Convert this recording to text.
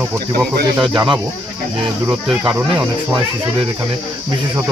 কর্তৃপক্ষকে এটা জানাবো যে দূরত্বের কারণে অনেক সময় শিশুদের এখানে বিশেষত।